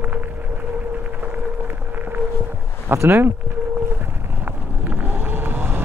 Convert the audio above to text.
Afternoon.